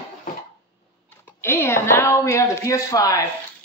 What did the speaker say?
And now we have the PS5.